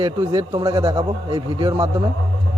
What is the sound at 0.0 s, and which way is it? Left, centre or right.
A man's voice, centre.